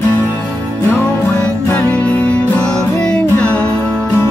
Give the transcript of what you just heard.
Knowing many, loving none.